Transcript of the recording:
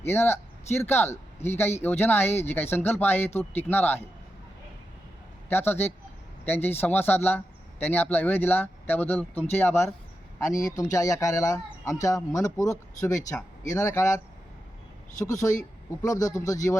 येणारा चिरकाल ही जी काही योजना आहे, जी काही संकल्प आहे, तो टिकणारा आहे. त्याचाच एक त्यांच्याशी संवाद साधला, त्यांनी आपला वेळ दिला, त्याबद्दल तुमचेही आभार आणि तुमच्या या कार्याला आमच्या मनपूर्वक शुभेच्छा. येणाऱ्या काळात सुखसोयी उपलब्ध तुमचं जीवन.